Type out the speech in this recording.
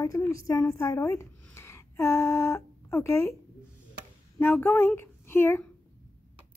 Cartilage, sternothyroid. Okay, now going here.